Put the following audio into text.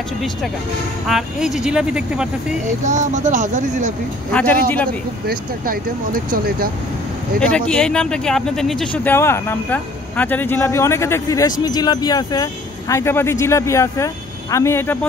120 টাকা। আর এই যে জিলাপি দেখতে পারতেছি, এটা আমাদের হাজারি জিলাপি। হাজারি জিলাপি খুব বেস্ট একটা আইটেম, অনেক চলে এটা। এটা কি, এই নামটা কি আপনাদের নিজস্ব দেওয়া নামটা হাজারি জিলাপি? অনেকে দেখছি রেশমি জিলাপি আছে, হায়দ্রাবাদি জিলাপি আছে। আমি এটা